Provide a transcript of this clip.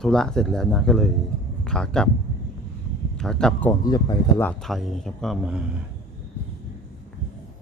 ธุระเสร็จแล้วนะก็เลยขากลับก่อนที่จะไปตลาดไทยนะครับก็มา